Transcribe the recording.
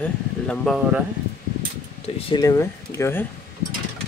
लंबा हो रहा है, तो इसीलिए मैं जो है।